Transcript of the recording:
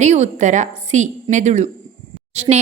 ಸರಿ ಉತ್ತರ ಸಿ ಮೆದುಳು. ಪ್ರಶ್ನೆ.